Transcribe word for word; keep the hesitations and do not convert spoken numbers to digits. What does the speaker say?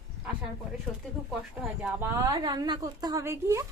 আসার পরে সত্যি খুব কষ্ট হয় যে আবার রান্না করতে হবে গিয়ে।